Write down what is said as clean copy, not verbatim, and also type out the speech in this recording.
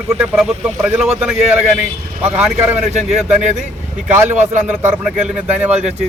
అనుకుంటే ప్రభుత్వం ప్రజల వద్దన చేయాలి కానీ మాకు హానికరమైన విషయం చేయొద్దు అనేది ఈ కాలనీ వాసులందరూ తరపునకి వెళ్ళి మేము ధన్యవాదాలు చేసి.